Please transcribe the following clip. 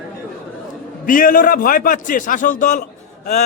বিএলওরা ভয় পাচ্ছে, শাসক দল।